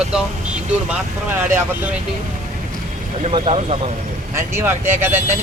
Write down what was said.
అబద్ధం? హిందువులు మాత్రమే ఆడే అబద్ధం ఏంటి? అన్ని మతాలు సమానం. అన్నీ ఒకటే కదండి అని.